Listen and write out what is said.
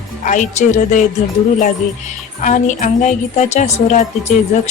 आईचे हृदय धडधडू लागे आणि अंगाईगीताच्या स्वरात तिचे जग.